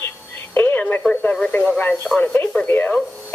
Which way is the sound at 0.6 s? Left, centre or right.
Left.